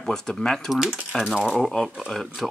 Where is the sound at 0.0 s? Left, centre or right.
Centre.